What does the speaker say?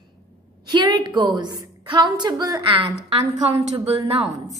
Here it goes, countable and uncountable nouns.